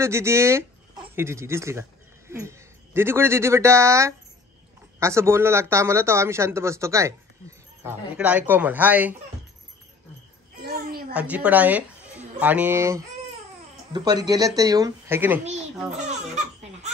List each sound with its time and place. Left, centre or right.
0.0 s speech: centre
10.5 s a sound: right
11.1 s a woman's voice: centre